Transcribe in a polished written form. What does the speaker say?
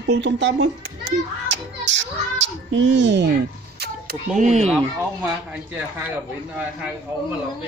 ពូសុំតាមមួយ ពូច្រឡំអ៊ំមកអញចេះហៅអាវិនឲ្យហៅអ៊ំមកឡ។